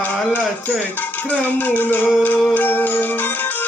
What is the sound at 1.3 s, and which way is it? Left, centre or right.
Music, left.